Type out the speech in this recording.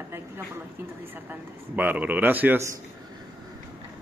Práctica por los distintos disertantes. Bárbaro, gracias.